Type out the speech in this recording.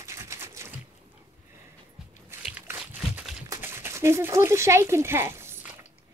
This is called the shaking test.